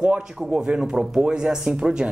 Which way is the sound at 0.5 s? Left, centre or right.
Centre.